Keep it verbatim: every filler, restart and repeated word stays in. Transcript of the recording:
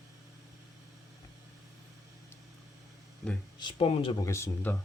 네, 십 번 문제 보겠습니다.